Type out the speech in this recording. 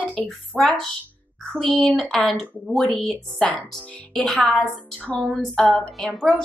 A fresh, clean, and woody scent. It has tones of ambrosia.